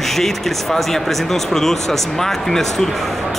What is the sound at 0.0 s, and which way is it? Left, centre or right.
Speech, centre.